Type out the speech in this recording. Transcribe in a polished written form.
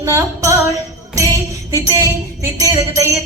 പ്പോൾ തേ തി തേ തി തേ.